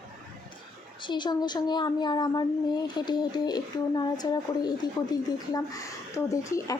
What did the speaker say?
সেই সঙ্গে সঙ্গে আমি আর আমার মেয়ে হেঁটে হেঁটে একটু নাড়াচাড়া করে এদিক ওদিক দেখলাম। তো দেখি।